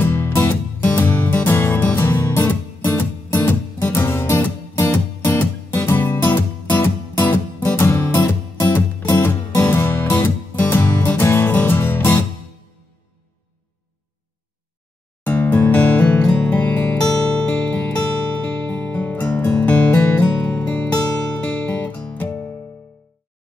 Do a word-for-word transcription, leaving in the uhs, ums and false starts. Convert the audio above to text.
(no speech)